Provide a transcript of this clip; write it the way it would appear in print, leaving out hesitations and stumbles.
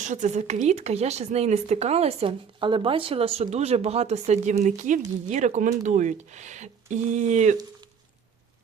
Що це за квітка? Я ще з нею не стикалася, але бачила, що дуже багато садівників її рекомендують. І